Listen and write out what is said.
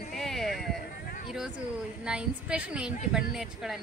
అంటే ఈరోజు నా ఇన్స్పిరేషన్ ఏంటి బండి నేర్చుకోవడానికి?